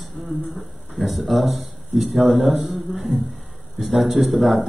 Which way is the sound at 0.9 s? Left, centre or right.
Centre.